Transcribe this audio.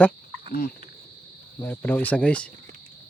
Meron pa daw isa, guys.